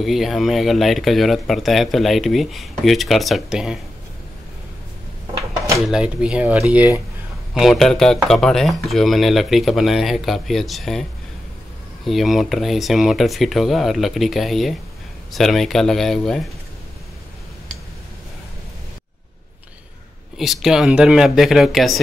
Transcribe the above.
क्योंकि हमें अगर लाइट का ज़रूरत पड़ता है तो लाइट भी यूज कर सकते हैं। ये लाइट भी है और ये मोटर का कवर है जो मैंने लकड़ी का बनाया है, काफ़ी अच्छा है। ये मोटर है, इसे मोटर फिट होगा और लकड़ी का है, ये सनमाइका लगाया हुआ है। इसके अंदर में आप देख रहे हो कैसे।